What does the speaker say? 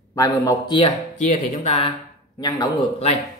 Bài 11 chia, chia thì chúng ta nhân đảo ngược lên.